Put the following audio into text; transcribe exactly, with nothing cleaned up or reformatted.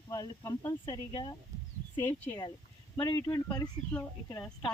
వాళ్ళు కంపల్సరీగా సేవ్ చేయాలి. మరి ఇటువంటి పరిస్థితుల్లో ఇక్కడ.